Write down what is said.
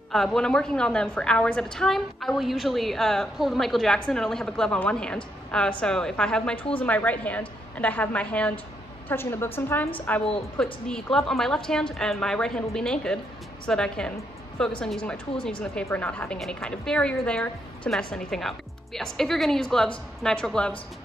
But when I'm working on them for hours at a time, I will usually pull the Michael Jackson and only have a glove on one hand. So if I have my tools in my right hand and I have my hand touching the book sometimes, I will put the glove on my left hand and my right hand will be naked so that I can focus on using my tools and using the paper and not having any kind of barrier there to mess anything up. But yes, if you're gonna use gloves, nitrile gloves.